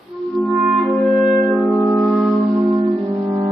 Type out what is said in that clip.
(no speech)